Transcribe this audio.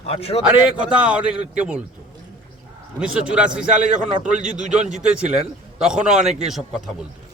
আরে এ কথা অনেকে বলতো। 1984 সালে যখন অটলজি দুজন জিতেছিলেন তখনও অনেকে এসব কথা বলতো।